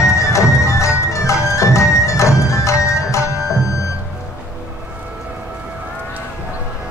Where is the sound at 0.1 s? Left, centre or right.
Left.